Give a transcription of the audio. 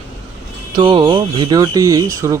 তো ভিডিওটি শুরু।